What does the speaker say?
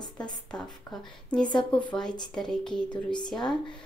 Доставка. Не забывайте, дорогие друзья.